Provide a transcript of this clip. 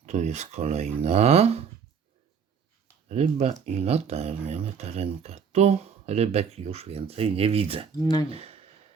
Tu jest kolejna. Ryba i latarnia. Latarenka tu. Rybek już więcej nie widzę. No nie.